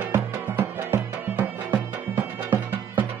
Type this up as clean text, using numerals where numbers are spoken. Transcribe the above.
(no speech)